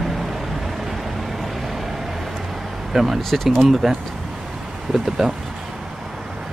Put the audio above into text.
Bear in mind, it's sitting on the vent with the belt.